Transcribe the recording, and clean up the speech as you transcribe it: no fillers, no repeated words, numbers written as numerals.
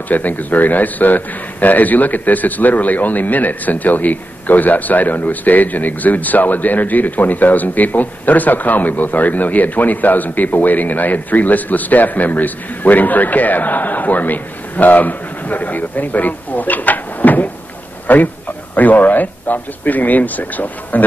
Which I think is very nice. As you look at this, it's literally only minutes until he goes outside onto a stage and exudes solid energy to 20,000 people. Notice how calm we both are, even though he had 20,000 people waiting and I had three listless staff members waiting for a cab for me. If anybody... Are you all right? I'm just beating the insects off.